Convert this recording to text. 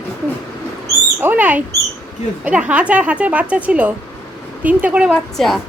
ও নাই, ওইটা হাঁস আর হাঁসের বাচ্চা ছিল, তিনটে করে বাচ্চা।